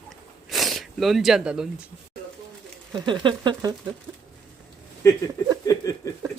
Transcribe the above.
런지한다, 런지.